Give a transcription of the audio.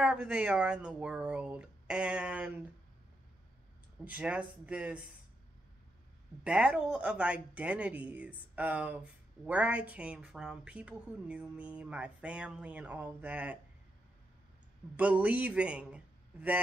Wherever they are in the world, and just this battle of identities of where I came from, people who knew me, my family, and all of that, believing that.